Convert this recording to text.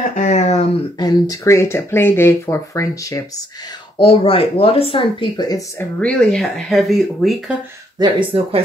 And create a play day for friendships. All right, water sign people, it's a really heavy week. There is no question.